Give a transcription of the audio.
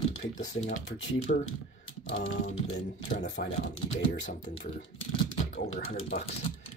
Pick this thing up for cheaper than trying to find it on eBay or something for like over 100 bucks.